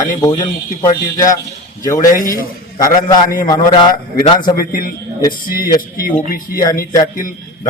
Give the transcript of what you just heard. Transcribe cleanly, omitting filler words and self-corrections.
आणि बहुजन मुक्ती पार्टीच्या जेवढ्याही कारंजा आणि मानोरा विधानसभेतील SC, ST, OBC आणि त्यातील.